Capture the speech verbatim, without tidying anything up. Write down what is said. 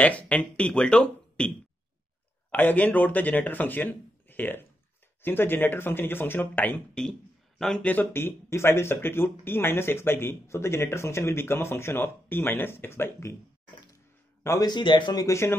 X and t equal to t. I again wrote the generator function here. Since the generator function is a function of time t, now in place of t, if I will substitute t minus x by b, so the generator function will become a function of t minus x by b. Now we see that from equation number